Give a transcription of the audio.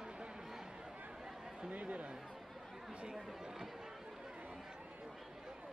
सुनाई दे रहा है।